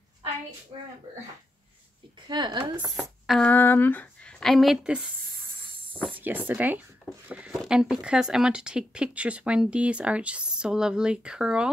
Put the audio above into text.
I remember because I made this yesterday, and because I want to take pictures when these are just so lovely curl.